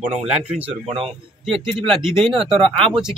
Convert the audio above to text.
बनाउँ, ल्याट्रिन्सहरू बनाउँ, त्यो त्यति बेला दिँदैन। तर अब चाहिँ।